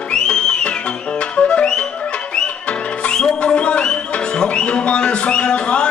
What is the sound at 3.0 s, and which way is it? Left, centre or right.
Music, centre.